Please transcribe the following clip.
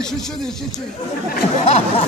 Ши, ши, ши, ши.